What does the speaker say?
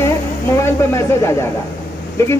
Mobile पे message आ जाएगा। लेकिन।